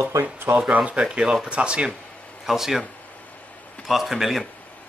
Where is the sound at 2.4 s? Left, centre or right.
Centre.